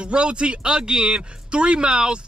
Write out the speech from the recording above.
Roti again, 3 miles.